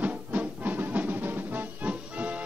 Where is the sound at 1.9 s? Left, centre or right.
Right.